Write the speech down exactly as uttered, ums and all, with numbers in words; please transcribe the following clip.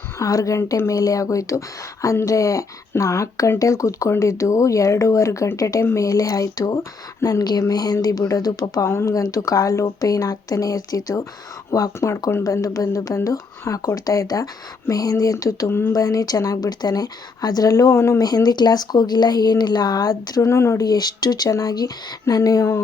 ಆರು ಗಂಟೆ ಮೇಲೆ ಆಗೋಯಿತು. ಅಂದರೆ ನಾಲ್ಕು ಗಂಟೇಲಿ ಕೂತ್ಕೊಂಡಿದ್ದು ಎರಡೂವರೆ ಗಂಟೆ ಟೈಮ್ ಮೇಲೆ ಆಯಿತು ನನಗೆ ಮೆಹಂದಿ ಬಿಡೋದು. ಪಾಪ ಅವನಿಗಂತೂ ಕಾಲು ಪೇಯ್ನ್ ಆಗ್ತಾನೆ ಇರ್ತಿತ್ತು. ವಾಕ್ ಮಾಡ್ಕೊಂಡು ಬಂದು ಬಂದು ಬಂದು ಹಾಕ್ಕೊಡ್ತಾಯಿದ್ದ. ಮೆಹಂದಿ ಅಂತೂ ತುಂಬಾ ಚೆನ್ನಾಗಿ ಬಿಡ್ತಾನೆ. ಅದರಲ್ಲೂ ಅವನು ಮೆಹಂದಿ ಕ್ಲಾಸ್ಗೆ ಹೋಗಿಲ್ಲ, ಏನಿಲ್ಲ, ಆದ್ರೂ ನೋಡಿ ಎಷ್ಟು ಚೆನ್ನಾಗಿ ನಾನು.